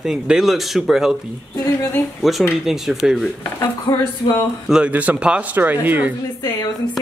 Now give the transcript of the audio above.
Think they look super healthy. Do they really? Which one do you think is your favorite? Of course, well. Look, there's some pasta right here. That's what I was going to say.